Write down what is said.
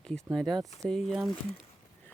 Такий снаряд з цієї ямки.